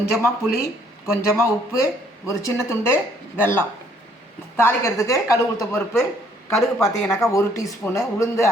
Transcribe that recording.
கொஞ்சமாக புளி, கொஞ்சமாக உப்பு, ஒரு சின்ன துண்டு வெல்லம். தாளிக்கிறதுக்கு கடுகு உளுத்தம் பருப்பு. கடுகு பார்த்தீங்கன்னாக்கா 1 டீஸ்பூனு, உளுந்து.